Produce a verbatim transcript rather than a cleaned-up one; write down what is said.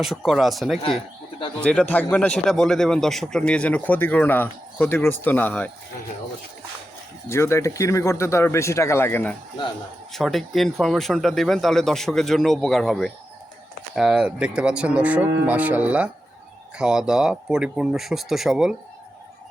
করা আছে নাকি? হ্যাঁ, প্রতিটা গরু। যেটা থাকবে না সেটা বলে দেবেন, দর্শকরা নিয়ে যেন ক্ষতিগ্রস্ত না ক্ষতিগ্রস্ত না হয়। হ্যাঁ হ্যাঁ অবশ্যই। যেহেতু একটা কৃমি করতে তো আর বেশি টাকা লাগে না। না না। সঠিক ইনফরমেশনটা দিবেন, তাহলে দর্শকের জন্য উপকার হবে। আহ, দেখতে পাচ্ছেন দর্শক, মাশাল্লাহ, খাওয়া দাওয়া পরিপূর্ণ, সুস্থ সবল।